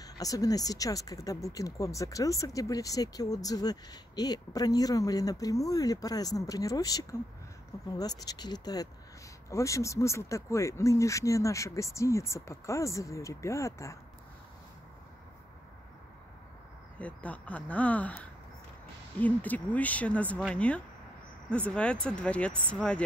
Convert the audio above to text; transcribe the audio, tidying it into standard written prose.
Особенно сейчас, когда Booking.com закрылся, где были всякие отзывы, и бронируем или напрямую, или по разным бронировщикам. Там ласточки летают. В общем, смысл такой. Нынешняя наша гостиница, показываю, ребята. Это она. Интригующее название. Называется «Дворец свадеб».